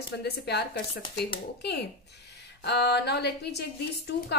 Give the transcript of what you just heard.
इस बंदे से प्यार कर सकते हो। Okay, now let me check these two.